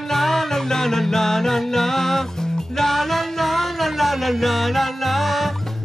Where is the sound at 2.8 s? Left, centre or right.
Centre.